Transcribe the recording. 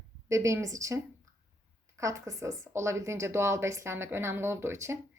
Bebeğimiz için katkısız, olabildiğince doğal beslenmek önemli olduğu için.